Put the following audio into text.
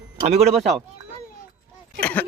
आम्ही कुठे बसाव?